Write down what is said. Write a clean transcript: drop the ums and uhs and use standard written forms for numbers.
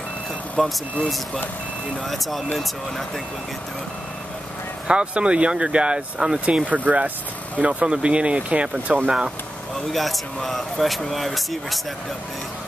A couple bumps and bruises, but you know, that's all mental, and I think we'll get through it. How have some of the younger guys on the team progressed, you know, from the beginning of camp until now? Well, we got some freshman wide receivers stepped up big.